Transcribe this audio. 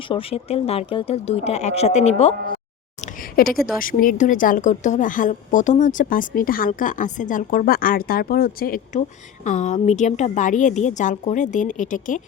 সর্ষের তেল, নারকেল তেল দুইটা একসাথে নিব। এটাকে 10 মিনিট ধরে জাল করতে হবে। প্রথমে হচ্ছে 5 মিনিট হালকা আঁচে জাল করবা, আর তারপর হচ্ছে একটু মিডিয়ামটা বাড়িয়ে দিয়ে জাল করে দেন এটাকে।